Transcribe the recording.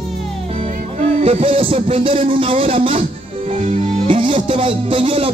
Te puede sorprender en una hora más. Y Dios te dio la